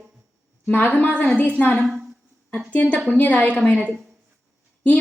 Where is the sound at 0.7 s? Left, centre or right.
Left.